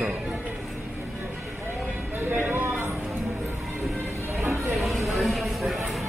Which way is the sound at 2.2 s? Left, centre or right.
Right.